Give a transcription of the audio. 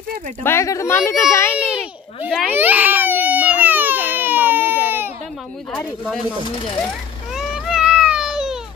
Bye कर दो। मामी तो जा ही नहीं रही, जा ही नहीं रही मामी। मामू जा रहे, मामू जा रहे, गुड्डा मामू जा रहे, गुड्डा मामू जा रहे।